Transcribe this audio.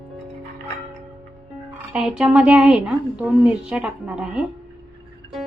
आता ह्याच्यामध्ये आहे ना 2 मिरच्या टाकणार आहे.